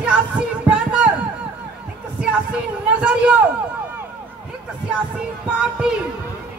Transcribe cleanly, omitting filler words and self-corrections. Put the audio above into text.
سياسي بينر، هڪ سياسي نظريو، هڪ سياسي پارٽي.